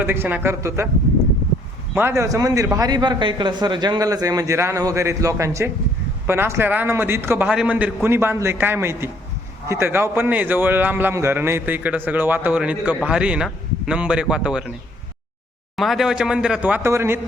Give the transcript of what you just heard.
प्रदक्षिणा करतो. तर महादेवाचं मंदिर भारी बरं का. इकडं सर जंगलच आहे, म्हणजे रानं वगैरे आहेत लोकांचे, पण असल्या रानामध्ये इतकं भारी मंदिर कुणी बांधलंय काय माहिती. इथं गाव पण नाही जवळ, लांब लांब घर नाही, तर इकडं सगळं वातावरण इतकं भारी आहे ना, नंबर एक वातावरण आहे महादेवाच्या मंदिरात. वातावरण.